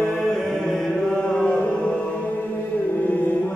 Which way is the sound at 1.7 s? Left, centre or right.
Left.